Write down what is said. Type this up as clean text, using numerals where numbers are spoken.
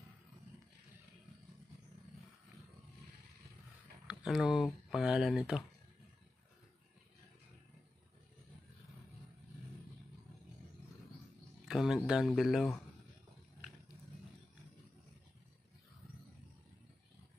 Anong pangalan nito? Comment down below.